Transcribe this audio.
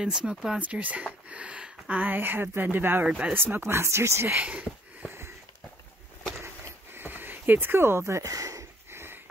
Smoke monsters. I have been devoured by the smoke monster today. It's cool, but